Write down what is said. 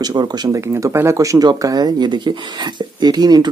कुछ और क्वेश्चन देखेंगे। तो पहला क्वेश्चन जो आपका है ये देखिए, 18 ×